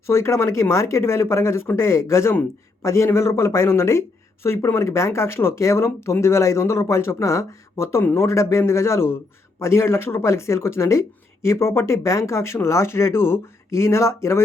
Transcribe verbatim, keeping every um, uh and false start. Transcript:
So ఇక్కడ మనకి market value పరంగా చూసుకుంటే గజం పదిహేను వేల రూపాయల పైన ఉందండి. సో ఇప్పుడు మనకి బ్యాంక్ ఆక్షన్లో కేవలం తొమ్మిది వేల ఐదు వందల రూపాయల చొప్పున మొత్తం నూట డెబ్బై ఎనిమిది గజాలు పదిహేడు లక్షల రూపాయలకి సేల్కి వచ్చిందండి. ఈ property bank auction last date ఈ నెల ఇరవై.